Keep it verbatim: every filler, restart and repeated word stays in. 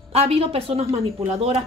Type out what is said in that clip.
Ha habido personas manipuladoras,